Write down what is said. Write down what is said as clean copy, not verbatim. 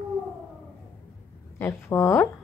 F for.